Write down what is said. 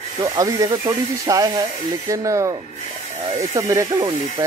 तो अभी देखो थोड़ी सी शाय है, लेकिन it's a miracle only.